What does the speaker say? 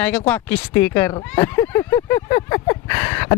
Ay, kua, kiss sticker.